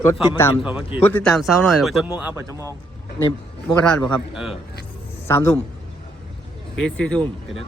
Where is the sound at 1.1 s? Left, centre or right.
Centre.